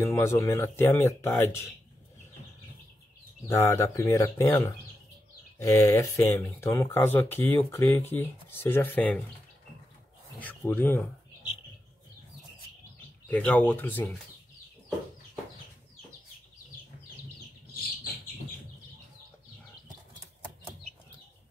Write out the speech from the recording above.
Mais ou menos até a metade da primeira pena é fêmea. Então no caso aqui eu creio que seja fêmea. Escurinho, ó. Pegar outrozinho.